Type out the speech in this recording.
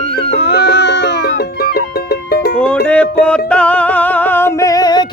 ওরে পদ্মা মেঘ।